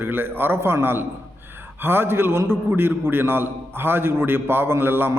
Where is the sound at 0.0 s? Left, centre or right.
Right.